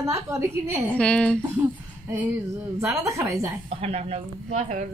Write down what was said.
না করে কিনে এই যারা দেখাই যায়।